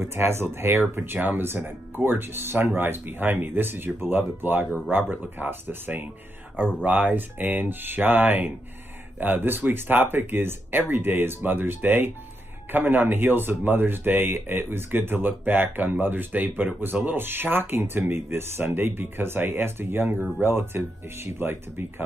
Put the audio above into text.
With tousled hair, pajamas, and a gorgeous sunrise behind me, this is your beloved blogger, Robert LaCosta, saying, arise and shine. This week's topic is Every Day is Mother's Day. Coming on the heels of Mother's Day, it was good to look back on Mother's Day, but it was a little shocking to me this Sunday because I asked a younger relative if she'd like to become